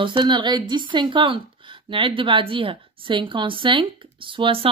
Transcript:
وصلنا لغاية 10 50، نعد بعديها 55، 60.